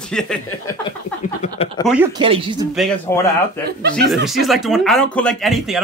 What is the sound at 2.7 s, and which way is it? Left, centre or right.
Speech, centre.